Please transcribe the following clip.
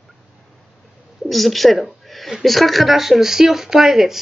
זה בסדר. משחק חדש של Sea of Pirates.